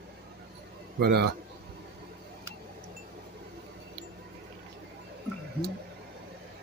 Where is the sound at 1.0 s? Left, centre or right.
Right.